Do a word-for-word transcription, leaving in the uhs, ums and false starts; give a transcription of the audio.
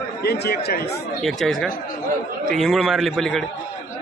यांची एक चाळीस. एक चाळीस का? ते हिंगुळ मारली पलीकडे.